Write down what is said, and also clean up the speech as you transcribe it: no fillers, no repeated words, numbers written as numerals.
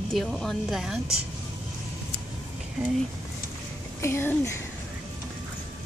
Deal on that. Okay, and